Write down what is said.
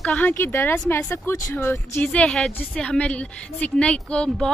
कहा कि द्रास में ऐसा कुछ चीज़ें हैं जिससे हमें सीखने को।